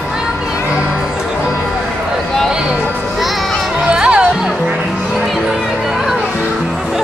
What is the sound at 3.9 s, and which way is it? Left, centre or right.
Music, centre.